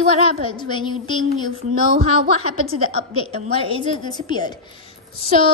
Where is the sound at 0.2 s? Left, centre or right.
Centre.